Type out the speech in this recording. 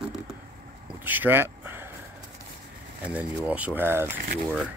With the strap, and then you also have your